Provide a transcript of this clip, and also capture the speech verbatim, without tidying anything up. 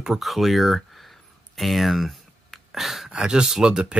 Clear, and I just love the